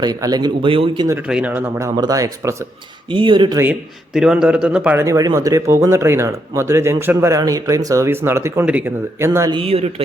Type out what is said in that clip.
Train അല്ലെങ്കിൽ ഉപയോഗിക്കുന്ന ഒരു ട്രെയിനാണ് നമ്മുടെ അമൃത എക്സ്പ്രസ്. ഈ ഒരു ട്രെയിൻ തിരുവനന്തപുരത്ത് നിന്ന് പഴനി വഴി മധുരൈ പോകുന്ന ട്രെയിനാണ്. മധുര ജംഗ്ഷൻ വരെയാണ് ഈ ട്രെയിൻ സർവീസ് നടത്തിക്കൊണ്ടിരിക്കുന്നത്. എന്നാൽ ഈ ഒരു